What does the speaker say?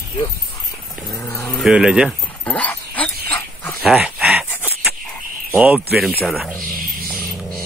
Şöylece. Heh, heh. Aferin sana.